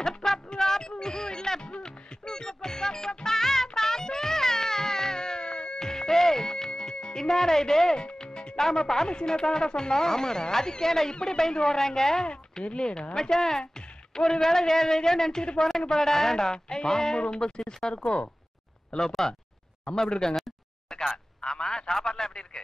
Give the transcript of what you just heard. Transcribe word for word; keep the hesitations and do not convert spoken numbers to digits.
பப்பு ஆப்பு இல்ல. ஏய், என்னடா இது? நாம பாம்பு சீனை தானடா சொன்னோம். ஆமாடா. அதுக்கேடா இப்படி பயந்து ஓடுறாங்க? தெரியலடா. மச்சான், ஒருவேளை வேற ஏதோ நினைச்சுக்கிட்டு போறாங்க போலடா. அதான்டா. பாம்பு ரொம்ப சிறுசா இருக்கோ. ஹலோ அப்பா, அம்மா எப்படி இருக்காங்க? ஆமா, சாப்பாடுலாம் எப்படி இருக்கு?